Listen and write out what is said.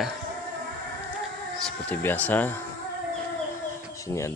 Seperti biasa, sini ada.